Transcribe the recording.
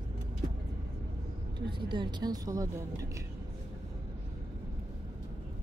Düz giderken sola döndük.